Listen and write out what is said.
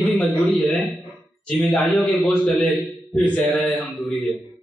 भी मजबूरी है, जिम्मेदारियों के बोझ तले फिर सह रहे हम दूरी है।